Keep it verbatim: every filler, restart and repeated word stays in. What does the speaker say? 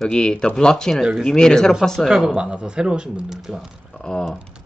여기 The Blockchain을 이메일을 여기 이게 새로 팠어요. subscriber가 많아서 새로 오신 분들 꽤 많아서. 어.